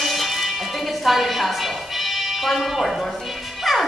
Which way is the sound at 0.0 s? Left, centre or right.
Centre.